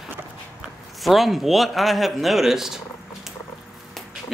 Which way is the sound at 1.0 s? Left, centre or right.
Centre.